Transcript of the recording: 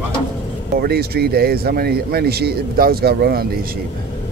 Over these 3 days, how many sheep, dogs got run on these sheep?